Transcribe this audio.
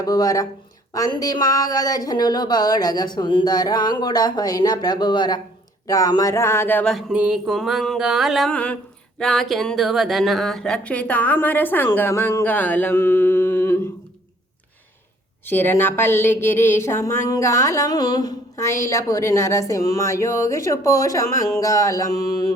ప్రభువర. వంది మాగద జనులు బడగ సుందరాంగుడవైన ప్రభువర. రామ రాఘవ నీకు మంగళం, రాకెందు వదన రక్షితామర సంగమంగళం. శిరనపల్లి గిరీశ మంగళం, ఐలపురి నరసింహ యోగిషు పోష మంగళం.